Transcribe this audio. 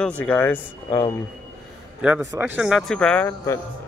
You guys. Yeah, the selection not too bad, but.